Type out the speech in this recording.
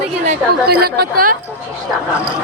কইলা কত?